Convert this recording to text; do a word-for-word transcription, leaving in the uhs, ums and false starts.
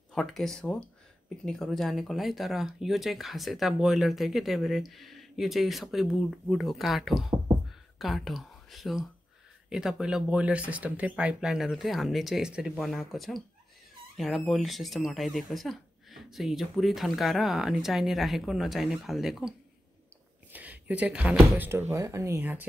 हटकेस हो पिकनिकहरू जानेको लागि। तर यो चाहिँ खास यता बोइलर थियो कि, त्यही भएर यो चाहिँ सबै वुड वुड हो, काठ हो, काठ हो। सो यता पहिला बोइलर सिस्टम थियो, पाइपलाइनहरू थियो। हामीले चाहिँ यसरी बनाएको छौँ। यहाँबाट बोइलर सिस्टम हटाइदिएको छ। सो हिजो पुरै थन्काएर अनि चाहिने राखेको, नचाहिने फालिदिएको। यो चाहिँ खानाको स्टोर भयो। अनि यहाँ चाहिँ।